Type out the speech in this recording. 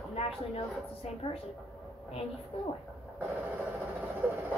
actually know if it's the same person. And he flew away.